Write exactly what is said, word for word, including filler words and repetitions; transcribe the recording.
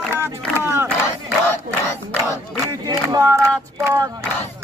রাজপথ, মিটিং না রাজপথ।